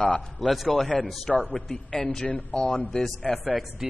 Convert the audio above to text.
Let's go ahead and start with the engine on this FXD.